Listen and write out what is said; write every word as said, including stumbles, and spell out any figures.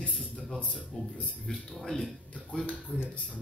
Создавался образ в виртуале такой, какой я на самом.